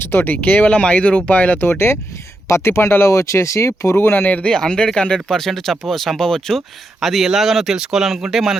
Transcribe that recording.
తోటి కేవలం 5 రూపాయలతోటే పత్తి పంటలో వచ్చేసి పురుగును అనేది 100కి 100% చంపవచ్చు. అది ఎలాగనో తెలుసుకోవాలనుకుంటే మన.